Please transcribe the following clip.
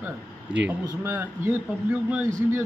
जी। अब उसमें ये पब्लिक में इसीलिए।